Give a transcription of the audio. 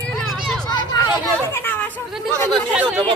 নিয়ে যাও।